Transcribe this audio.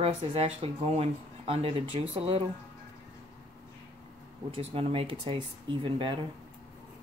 Crust is actually going under the juice a little, which is going to make it taste even better.